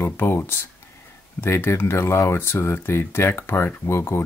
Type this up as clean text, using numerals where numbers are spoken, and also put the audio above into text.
Boats, they didn't allow it so that the deck part will go